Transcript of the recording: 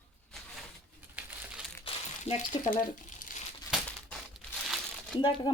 Next colour ఇందాక.